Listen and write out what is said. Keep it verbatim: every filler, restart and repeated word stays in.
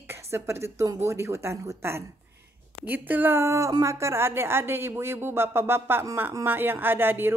Seperti tumbuh di hutan-hutan. Gitu loh, makar adik-adik, ibu-ibu, bapak-bapak, emak-emak yang ada di